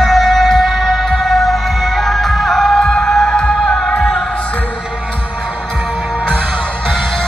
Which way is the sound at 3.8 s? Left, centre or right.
Centre.